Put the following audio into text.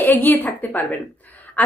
এগিয়ে থাকতে পারবেন।